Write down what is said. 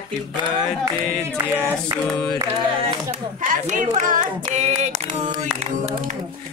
Happy birthday, dear Suraj. Happy birthday to you.